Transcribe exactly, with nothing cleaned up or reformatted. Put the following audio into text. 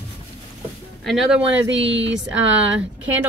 Another one of these uh, candle